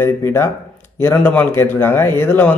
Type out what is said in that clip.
மதிப்பீடா, இரண்டுமான்னு கேட்டிருக்காங்க. இதில்.